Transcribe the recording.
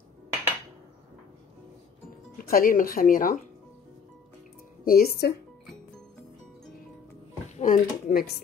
القليل من الخميرة، yeast, and mix.